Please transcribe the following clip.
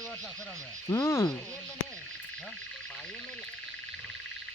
ம்.